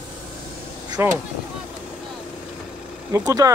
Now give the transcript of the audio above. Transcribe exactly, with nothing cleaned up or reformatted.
Що? Ну куди?